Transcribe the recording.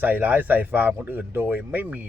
ส่ร้ายใส่ความคนอื่นโดยไม่มี